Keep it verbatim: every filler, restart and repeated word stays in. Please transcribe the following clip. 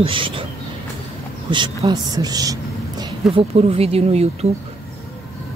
Os pássaros. Eu vou pôr o vídeo no YouTube.